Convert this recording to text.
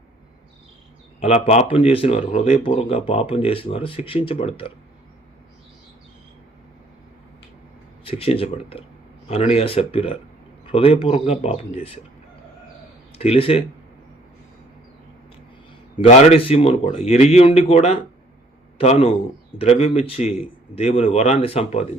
అలా పాపం చేసిన వారు, హృదయపూర్వకంగా పాపం చేసిన వారు శిక్షించబడతారు, శిక్షించబడతారు. అననీయ సప్పీరాలు హృదయపూర్వకంగా పాపం చేశారు, తెలిసే. గారడి సీమోను కూడా ఎరిగి ఉండి కూడా తాను ద్రవ్యమిచ్చి దేవుని వరాన్ని సంపాదించాడు.